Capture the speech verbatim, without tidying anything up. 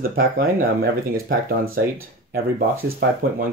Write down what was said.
The pack line, um, everything is packed on site. Every box is five point one.